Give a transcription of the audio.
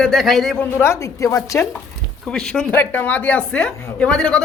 দেখাই দেই বন্ধুরা, দেখতে পাচ্ছেন খুবই সুন্দর একটা মাদি আছে। এই মাদিটা কত?